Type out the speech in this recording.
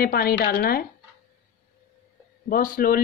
पानी डालना है, बहुत स्लोली।